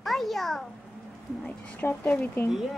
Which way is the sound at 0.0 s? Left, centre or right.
Centre.